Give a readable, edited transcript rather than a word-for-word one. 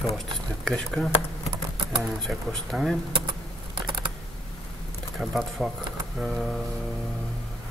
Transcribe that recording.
Още сме в грешка. Сега какво ще стане? Така, bad flag.